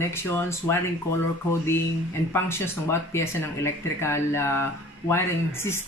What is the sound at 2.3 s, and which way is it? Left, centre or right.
Speech, centre.